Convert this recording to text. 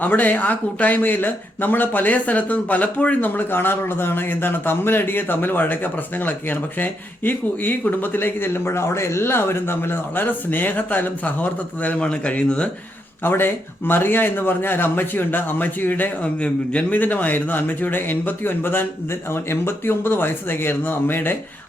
അവിടെ ആ കൂട്ടായ്മയിൽ നമ്മൾ പല സ്ഥലത്തും പലപ്പോഴും നമ്മൾ കാണാറുള്ളതാണ് എന്താണ്, തമ്മിലടിയെ തമ്മിൽ വഴക്ക പ്രശ്നങ്ങളൊക്കെയാണ്. പക്ഷേ ഈ കുടുംബത്തിലേക്ക് ചെല്ലുമ്പോൾ അവിടെ എല്ലാവരും തമ്മിൽ വളരെ സ്നേഹത്താലും സൗഹാർദ്ദത്താലുമാണ് കഴിയുന്നത്. അവിടെ മറിയ എന്ന് പറഞ്ഞ ഒരു അമ്മച്ചിയുണ്ട്. അമ്മച്ചിയുടെ ജന്മദിനമായിരുന്നു. അമ്മച്ചിയുടെ 89 വയസ്സ് തികയായിരുന്നു അമ്മയുടെ.